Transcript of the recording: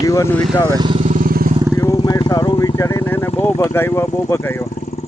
જીવન વિતાવે. એવું મેં સારું વિચારીને એને બહુ ભગાવ્યા, બહુ ભગાવ્યા.